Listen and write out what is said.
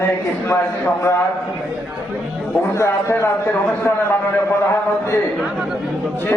ইসমাইল সম্রাট উপস্থিত আছেন। আজকের অনুষ্ঠানে মাননীয় প্রধান অতিথি।